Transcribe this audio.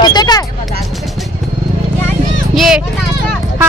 कितने का है ये? हाँ।